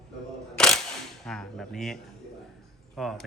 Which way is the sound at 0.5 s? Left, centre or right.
Centre.